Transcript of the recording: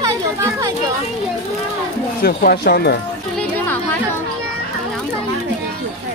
8块9，8块9。这花生呢？黑芝麻花生，两种。